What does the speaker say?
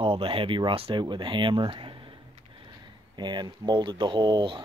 All the heavy rust out with a hammer and molded the whole